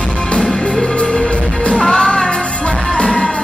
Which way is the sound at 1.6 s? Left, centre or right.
Left.